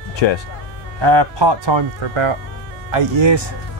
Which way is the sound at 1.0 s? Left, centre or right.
Right.